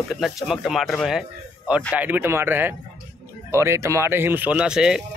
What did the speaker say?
कितना चमक टमाटर में है और टाइट भी टमाटर है। और ये टमाटर हिमसोना से।